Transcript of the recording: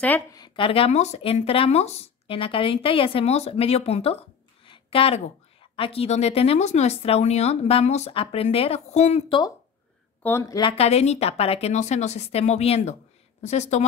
Hacer, cargamos, entramos en la cadenita y hacemos medio punto, cargo. Aquí donde tenemos nuestra unión vamos a prender junto con la cadenita para que no se nos esté moviendo. Entonces tomo